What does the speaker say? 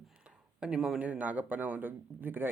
ನಿಮ್ಮ ಮನೆಯಲ್ಲಿ ನಾಗಪ್ಪನ ಒಂದು ವಿಗ್ರಹ.